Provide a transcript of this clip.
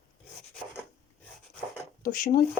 Товщиною.